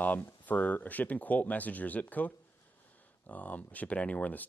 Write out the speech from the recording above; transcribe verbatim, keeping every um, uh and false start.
Um, for a shipping quote, message your zip code. Um, ship it anywhere in the